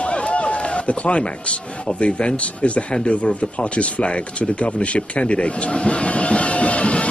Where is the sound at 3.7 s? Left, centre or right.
Left.